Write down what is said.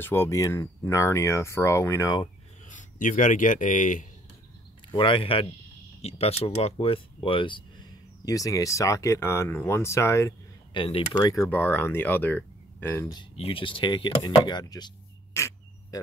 As well be in Narnia for all we know. You've got to get a, what I had best of luck with was using a socket on one side and a breaker bar on the other, and you just take it and you got to just it.